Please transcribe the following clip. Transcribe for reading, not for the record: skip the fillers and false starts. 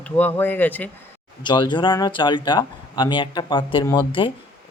ধোয়া হয়ে গেছে। জল ঝরানো চালটা আমি একটা পাত্রের মধ্যে।